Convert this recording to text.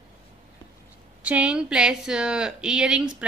Chain plus ear rings.